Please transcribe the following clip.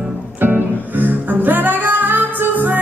I'm glad I got out to.